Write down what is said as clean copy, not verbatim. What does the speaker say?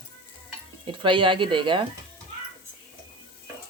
ಇದು ಫ್ರೈ ಆಗಿದೆ ಈಗ.